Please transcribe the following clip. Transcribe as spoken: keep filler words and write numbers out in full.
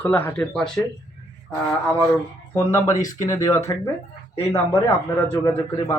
খোলা হাটের পাশে। আহ, আমার ফোন নাম্বার স্ক্রিনে দেওয়া থাকবে, এই নাম্বারে আপনারা যোগাযোগ করে।